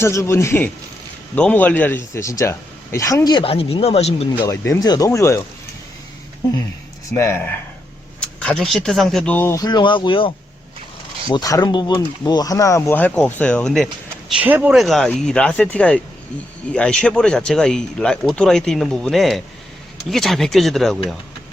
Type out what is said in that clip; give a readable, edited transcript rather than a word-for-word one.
차주분이 너무 관리 잘해주셨어요, 진짜. 향기에 많이 민감하신 분인가 봐요. 냄새가 너무 좋아요. 스멜. 가죽 시트 상태도 훌륭하고요. 뭐 다른 부분 뭐 하나 뭐 할 거 없어요. 근데 쉐보레가 이 라세티가 아니 쉐보레 자체가 이 오토라이트 있는 부분에 이게 잘 벗겨지더라고요.